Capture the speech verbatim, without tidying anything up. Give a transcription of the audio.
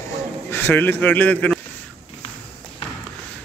So ಇಲ್ಲಿ ಇಲ್ಲಿ ನಿಂತ್ಕೊಂಡು.